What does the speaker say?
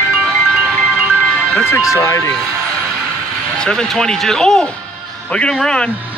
That's exciting. 720 just, oh, look at him run.